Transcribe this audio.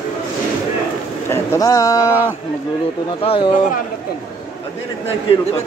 Eto na, magluluto na tayo. اديني 2 كيلو.